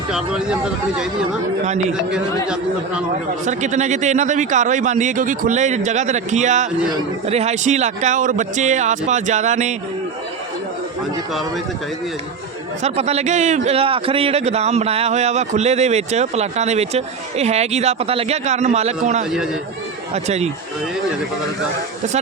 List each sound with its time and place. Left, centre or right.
0.1 s speech: centre
3.4 s a man's voice: right
12.8 s a man's voice: right